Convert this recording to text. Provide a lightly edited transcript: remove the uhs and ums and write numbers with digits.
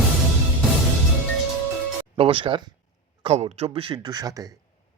নমস্কার, খবর 24 ইন্টুর সাথে।